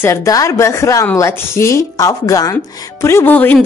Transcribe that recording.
Сердар Бехрам Латхі, Афган, прибув.